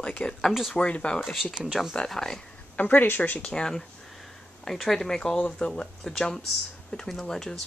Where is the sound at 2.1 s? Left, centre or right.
Centre.